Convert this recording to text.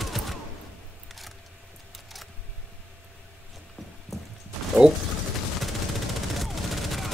Oh.